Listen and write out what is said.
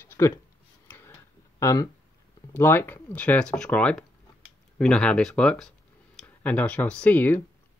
It's good. Like, share, subscribe. You know how this works. And I shall see you.